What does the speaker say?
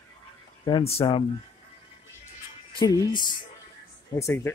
Then some kitties. Looks like they're